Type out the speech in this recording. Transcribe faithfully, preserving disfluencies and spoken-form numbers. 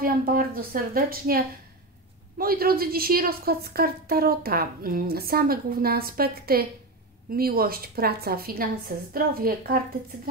Bardzo serdecznie. Moi drodzy, dzisiaj rozkład z kart Tarota. Same główne aspekty: miłość, praca, finanse, zdrowie, karty cygańskie.